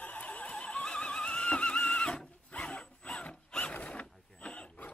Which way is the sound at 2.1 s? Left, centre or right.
Left.